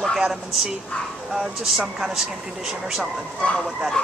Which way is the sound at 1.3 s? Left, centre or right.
Centre.